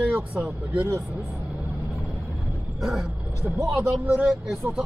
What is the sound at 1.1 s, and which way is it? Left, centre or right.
Vehicle, centre.